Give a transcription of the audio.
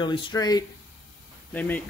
Really straight. They make